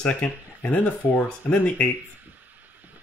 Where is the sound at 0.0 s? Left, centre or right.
Left.